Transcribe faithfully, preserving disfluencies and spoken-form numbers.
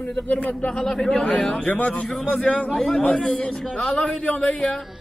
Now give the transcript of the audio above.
Dedi kırmadım daha laf ediyorsun ya. Cemaat işi kırılmaz ya. Daha laf ediyorsun dayı ya.